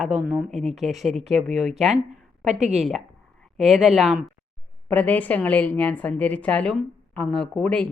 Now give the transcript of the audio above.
അതൊന്നും എനിക്ക് ശരിക്ക് ഉപയോഗിക്കാൻ പറ്റുകയില്ല. ഏതെല്ലാം പ്രദേശങ്ങളിൽ ഞാൻ സഞ്ചരിച്ചാലും അങ്ങ് കൂടെയില്ല.